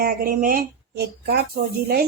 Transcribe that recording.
આગળ મેં 1 કપ સોજી લઈ.